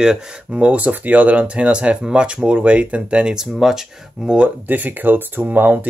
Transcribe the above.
Most of the other antennas have much more weight, and then it's much more difficult to mount.